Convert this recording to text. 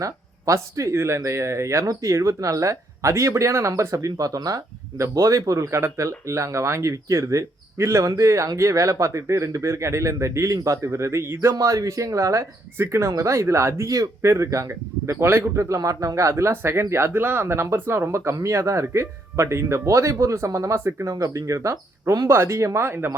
First இதில் இந்த 274 அதிகப்படியான நம்பர்ஸ் அப்படின்னு பார்த்தோம்னா, இந்த போதைப் பொருள் கடத்தல், இல்லை அங்கே வாங்கி விற்கிறது, இல்லை வந்து அங்கேயே வேலை பார்த்துக்கிட்டு ரெண்டு பேருக்கும் இடையில இந்த டீலிங் பார்த்து விடுறது, இதை மாதிரி விஷயங்களால சிக்கினவங்க தான் இதில் அதிக பேர் இருக்காங்க. இந்த கொலை குற்றத்தில் மாட்டினவங்க அதெல்லாம் செகண்ட், அதெல்லாம் அந்த நம்பர்ஸ்லாம் ரொம்ப கம்மியாக தான் இருக்குது. பட் இந்த போதைப் பொருள் சம்மந்தமாக சிக்கினவங்க அப்படிங்கிறது தான் ரொம்ப அதிகமாக இந்த.